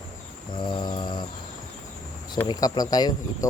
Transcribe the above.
So recap lang tayo. Ito.